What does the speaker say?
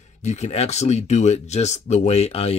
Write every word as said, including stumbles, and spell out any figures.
You can actually do it just the way I